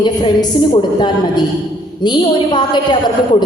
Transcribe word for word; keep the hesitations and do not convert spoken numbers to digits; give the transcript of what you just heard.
നിന്റെ ഫ്രണ്ട്സിന് കൊടുത്താൽ മതി. നീ ഒരു പാക്കറ്റ് അവർക്ക് കൊടു.